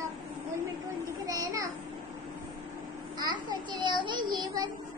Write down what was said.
गोल मटोल दिख रहा है ना, आप सोच रहे होंगे ये बस।